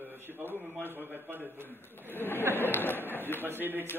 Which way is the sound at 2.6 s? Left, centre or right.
Left.